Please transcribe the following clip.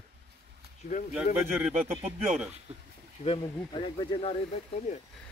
Jak będzie ryba, to podbiorę. Siwemu głupio. A jak będzie na rybek, to nie.